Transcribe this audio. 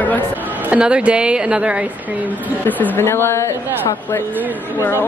Another day, another ice cream. This is vanilla chocolate swirl.